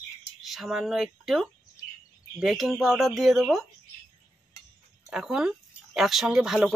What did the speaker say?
সামান্য একটু baking powder দিয়ে দেবো। এখন একসঙ্গে ভালো।